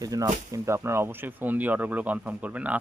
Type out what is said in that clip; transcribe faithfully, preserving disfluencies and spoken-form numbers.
সেজন্য কিন্তু আপনারা অবশ্যই ফোন দিয়ে অর্ডারগুলো কনফার্ম করবেন।